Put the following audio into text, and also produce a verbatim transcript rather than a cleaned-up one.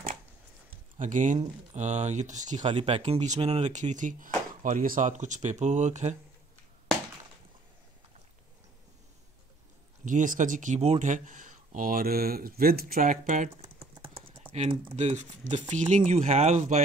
Again ये तो इसकी खाली पैकिंग बीच में इन्होंने रखी हुई थी और ये साथ कुछ पेपर वर्क है। ये इसका जी कीबोर्ड है और with track pad and the the feeling you have by।